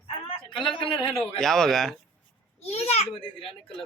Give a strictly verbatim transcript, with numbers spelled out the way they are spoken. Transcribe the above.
Colour colour hello. ಯಾವಾಗ? ಈಗ.